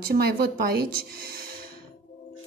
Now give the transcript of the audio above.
Ce mai văd pe aici?